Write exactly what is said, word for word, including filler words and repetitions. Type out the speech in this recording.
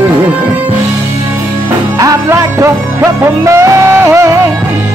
I'd like to help a man.